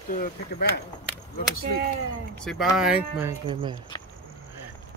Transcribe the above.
To take a bath. Go to sleep. Say bye. Bye, bye, bye.